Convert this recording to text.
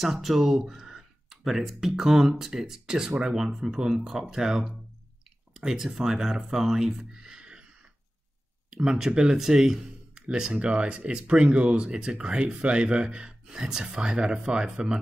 Subtle, but it's piquant. It's just what I want from prawn cocktail. It's a 5 out of 5. Munchability. Listen, guys, it's Pringles. It's a great flavor. It's a 5 out of 5 for